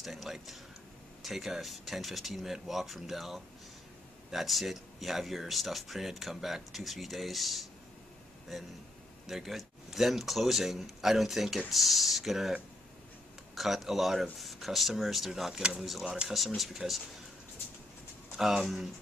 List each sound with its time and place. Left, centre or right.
0.0 s speech: centre
9.3 s speech: centre
13.6 s speech: centre
18.3 s speech: centre